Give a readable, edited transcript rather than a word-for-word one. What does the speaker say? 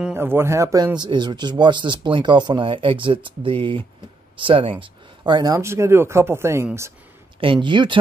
Of what happens is we just watch this blink off when I exit the settings. All right, now I'm just going to do a couple things, and you tell